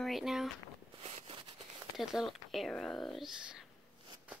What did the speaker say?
Right now, the little arrows.